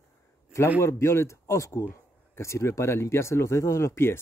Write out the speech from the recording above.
Flower Violet Oscur, que sirve para limpiarse los dedos de los pies.